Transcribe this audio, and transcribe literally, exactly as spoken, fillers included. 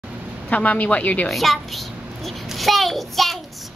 Tell mommy what you're doing. Shops. Patience.